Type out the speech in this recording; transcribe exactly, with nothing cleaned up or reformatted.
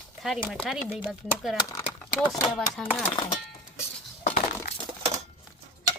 થાળીમાં ઠારી દઈ, બાકી નકર આ ચોસલા પાછા ના થાય.